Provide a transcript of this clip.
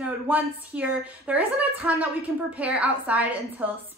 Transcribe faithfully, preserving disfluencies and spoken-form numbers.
Snowed once here. There isn't a ton that we can prepare outside until